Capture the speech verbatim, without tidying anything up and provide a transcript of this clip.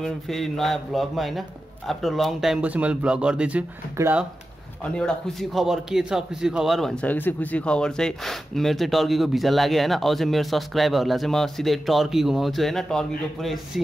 फेरि नयाँ भ्लगमा होइन। After long time पछि मैले भ्लग गर्दैछु केटा हो। अनि एउटा खुसी खबर के छ, खुसी खबर भनिसकेपछि खुसी खबर चाहिँ मेरो चाहिँ टर्कीको भिजा लाग्यो होइन। अब चाहिँ मेरो सब्सक्राइबरहरूलाई चाहिँ म सिधै टर्की घुमाउँछु होइन, टर्कीको पुरै सिन।